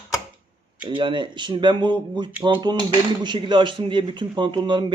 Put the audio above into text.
Yani şimdi ben bu pantolonun belini bu şekilde açtım diye bütün pantolonların